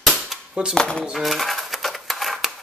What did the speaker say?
Put some holes in it.